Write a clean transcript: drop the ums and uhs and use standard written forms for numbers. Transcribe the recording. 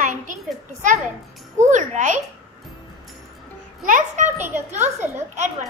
1957. Cool, right? Let's now take a closer look at one